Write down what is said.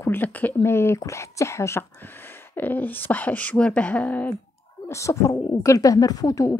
ياكل حتى حاجة، يصبح شواربه صفر وقلبه مرفود.